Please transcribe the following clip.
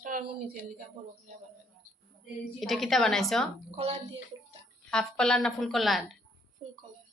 নিজের লিগা বড় করে বানানো। এটা কিতা বানাইছো? কলার দিয়ে কুর্তা। হাফ কলার না ফুল কলার? ফুল কলার।